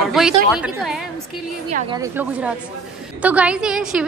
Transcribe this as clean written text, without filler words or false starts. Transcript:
वही तो एक ही तो है, उसके लिए भी आ गया, देख लो गुजरात से। तो गाइस ये शिव।